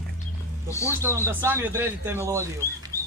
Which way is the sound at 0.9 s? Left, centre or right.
Centre.